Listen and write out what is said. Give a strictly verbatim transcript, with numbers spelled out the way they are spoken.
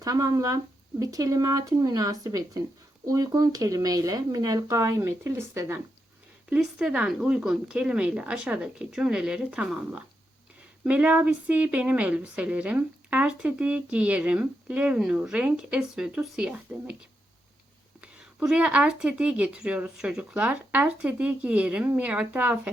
Tamamla. Bir kelimatin münasebetin. Uygun kelimeyle minel gaimeti listeden. Listeden uygun kelimeyle aşağıdaki cümleleri tamamla. Melabisi benim elbiselerim. Ertedi giyerim. Levnu renk, esvedu siyah demek. Buraya ertedi getiriyoruz çocuklar. Ertedi giyerim mi'tafe.